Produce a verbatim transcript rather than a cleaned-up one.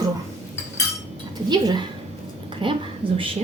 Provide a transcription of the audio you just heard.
А тоді вже крем згущений.